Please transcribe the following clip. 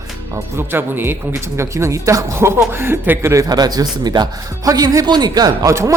구독자분이 공기청정 기능 있다고 댓글을 달아주셨습니다. 확인해보니까 정말.